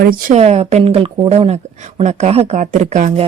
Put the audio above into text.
படித்த பெண்கள் கூட உனக்காக காத்திருக்காங்க.